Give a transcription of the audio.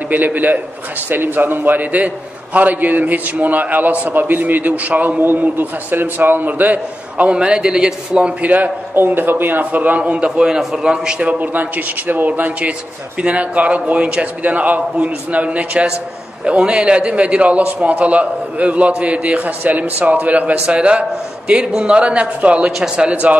Belə-belə xəstəliyim zadım var idi. Hara girdim, heç kim ona əlac tapa bilmirdi, uşağım olmurdu, xəstəliyim sağalmırdı. Amma mənə deyirlər, get filan pirə 10 dəfə bu yana fırlan, 10 dəfə o yana fırlan, 3 dəfə buradan keç, 2 dəfə oradan keç, bir dənə qara qoyun kəs, bir dənə ağ buynuzun əlinə kəs. Onu elədim və deyir, Allah Subhanahu taala övlad verdi, xəstəliyimi sağaltı verək və s. Deyir, bunlara nə tutarlı, kəsəli cavab.